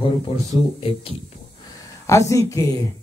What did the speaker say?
Por su equipo. Así que.